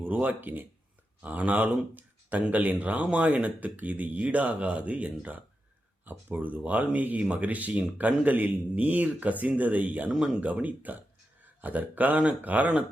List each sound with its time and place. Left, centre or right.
0.0 s speech: right
10.1 s speech: centre
10.4 s speech: right